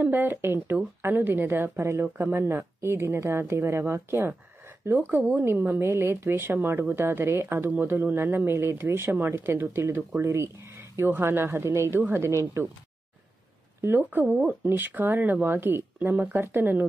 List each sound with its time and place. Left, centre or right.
0.0 s speech: right
13.7 s speech: right